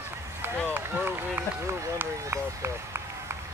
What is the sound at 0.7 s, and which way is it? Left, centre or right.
Speech, right.